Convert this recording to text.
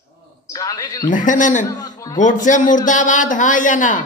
गांधी नहीं नहीं नहीं, गोडसे मुर्दाबाद हाँ या ना?